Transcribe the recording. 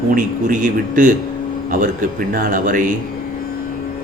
கூனி குறுகிவிட்டு அவருக்கு பின்னால் அவரை.